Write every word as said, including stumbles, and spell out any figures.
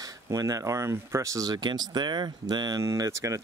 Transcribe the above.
When that arm presses against there, then it's gonna